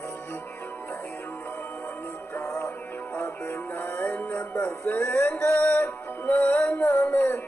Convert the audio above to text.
नैनों का अब नैन बसेंगे नैनों में।